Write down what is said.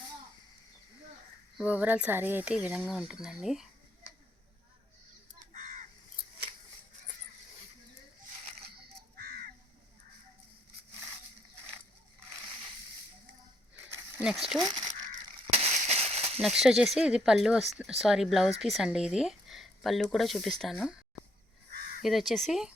Overall sari అయితే ఈ విధంగా ఉంటుందండి. నెక్స్ట్ వచ్చేసి ఇది పళ్ళు, sorry, blouse piece అండి. ఇది పళ్ళు కూడా చూపిస్తాను. ఇది వచ్చేసి.